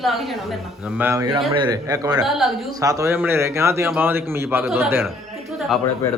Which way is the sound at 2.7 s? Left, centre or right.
Centre.